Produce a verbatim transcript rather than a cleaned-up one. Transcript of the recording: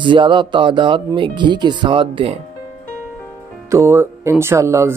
ज़्यादा तादाद में घी के साथ दें तो इंशाअल्लाह।